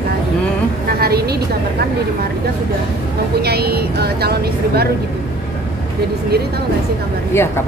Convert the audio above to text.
Nah, hari ini dikabarkan Deddy Mahardika sudah mempunyai calon istri baru gitu. Deddy sendiri tahu nggak sih kabarnya? Iya, kabar.